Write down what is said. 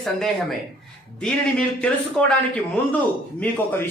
సందేహమే. దీనిని మీరు తెలుసుకోవడానికి ముందు మీకు ఒక